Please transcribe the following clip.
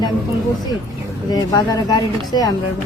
আমি ফোন করছি যে বাজারে গাড়ি ঢুকছে, আমরা।